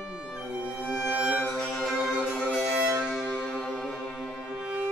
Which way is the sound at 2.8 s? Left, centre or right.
Centre.